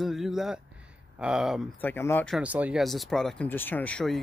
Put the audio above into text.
To do that. Like, I'm not trying to sell you guys this product. I'm just trying to show you.